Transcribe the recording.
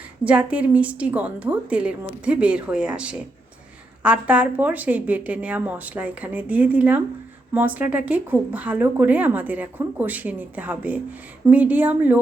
যাতে এর মিষ্টি গন্ধ তেলের মধ্যে বের হয়ে আসে। আর তারপর সেই বেটে নেওয়া মশলা এখানে দিয়ে দিলাম। মশলাটাকে খুব ভালো করে আমাদের এখন কষিয়ে নিতে হবে। মিডিয়াম লো।